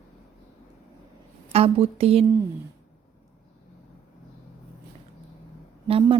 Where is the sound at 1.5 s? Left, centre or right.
Centre.